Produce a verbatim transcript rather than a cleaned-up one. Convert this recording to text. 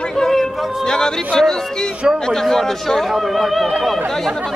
Я говорю по-русски, это хорошо. Да, я.